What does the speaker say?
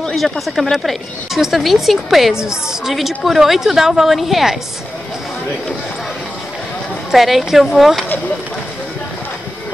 E já passa a câmera pra ele. Custa 25 pesos. Divide por 8, dá o valor em reais. Pera aí que eu vou.